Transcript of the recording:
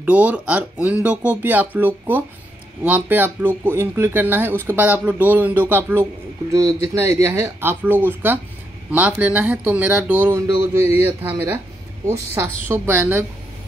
Door और window को भी आप लोग को वहाँ पे आप लोग को इंक्लूड करना है। उसके बाद आप लोग डोर विंडो का आप लोग जो जितना एरिया है आप लोग उसका माप लेना है। तो मेरा डोर विंडो जो एरिया था मेरा वो 792।